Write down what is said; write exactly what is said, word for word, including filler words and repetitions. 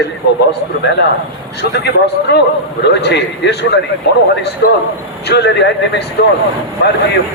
ও বস্ত্র মেলা। শুধু কি বস্ত্র? রয়েছে stationery, মনোহারি stall, jewellery item stall, perfume.